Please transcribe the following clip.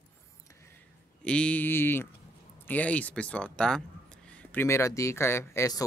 E é isso, pessoal, tá? Primeira dica é sobre